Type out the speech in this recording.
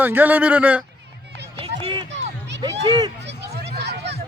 Gel Emir öne. Bekir! Bekir!